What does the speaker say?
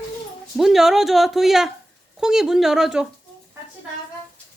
문 열어줘, 도희야. 콩이 문 열어줘. 같이 나가.